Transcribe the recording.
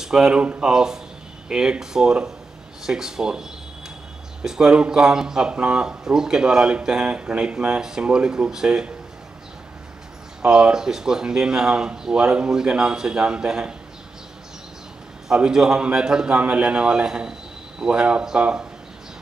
Square root of 8464। Square root को हम अपना रूट के द्वारा लिखते हैं गणित में सिंबॉलिक रूप से, और इसको हिंदी में हम वर्गमूल के नाम से जानते हैं। अभी जो हम मेथड काम में लेने वाले हैं वो है आपका।